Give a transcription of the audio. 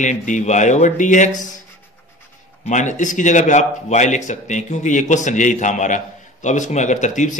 Dy over dx minus, इसकी जगह पे आप y लिख सकते हैं क्योंकि ये क्वेश्चन यही था हमारा। तो अब इसको मैं अगर तरतीब से।